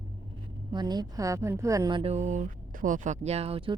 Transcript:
วันนี้พาเพื่อนๆมาดูถั่วฝักยาวชุด